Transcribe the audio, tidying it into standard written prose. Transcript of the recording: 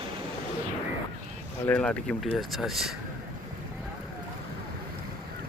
வலையெல்லாம் அடிக்க முடியாது.